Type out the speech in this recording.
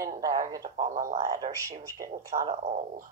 Didn't dare get up on the ladder. She was getting kind of old.